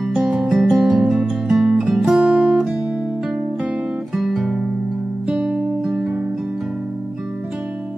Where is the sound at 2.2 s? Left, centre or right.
Right.